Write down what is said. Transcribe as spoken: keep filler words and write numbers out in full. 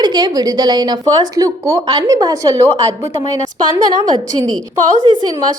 ఇప్పటికే విడుదలైన first look కు అన్ని భాషల్లో అద్భుతమైన స్పందన వచ్చింది. ఫౌజీ సినిమా.